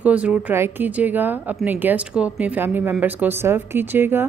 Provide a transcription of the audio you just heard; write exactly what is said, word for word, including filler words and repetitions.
को ज़रूर ट्राई कीजिएगा, अपने गेस्ट को, अपने फैमिली मेम्बर्स को सर्व कीजिएगा।